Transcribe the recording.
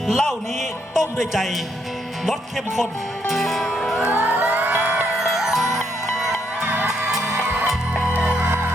เหล้านี้ต้มด้วยใจ รสเข้มข้น